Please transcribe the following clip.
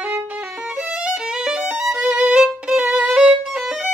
(no speech)